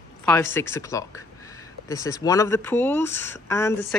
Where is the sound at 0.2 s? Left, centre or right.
Centre.